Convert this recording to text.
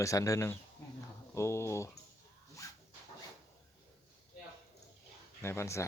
ฉันเทื่อหนึ่ง โอ้ ในพรรษา